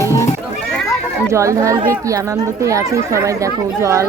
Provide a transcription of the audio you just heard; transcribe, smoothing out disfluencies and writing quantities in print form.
জল ঢালবে, কি আনন্দতে আছে সবাই। দেখো জল।